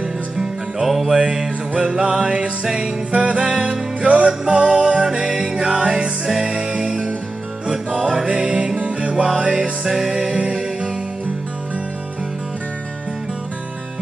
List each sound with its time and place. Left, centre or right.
0.8 s music: centre
1.1 s music: right
3.1 s music: right